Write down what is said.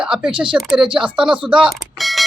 अपेक्षा शेतकऱ्याची असताना सुद्धा.